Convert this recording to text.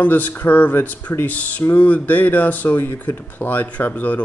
From this curve, it's pretty smooth data, so you could apply trapezoidal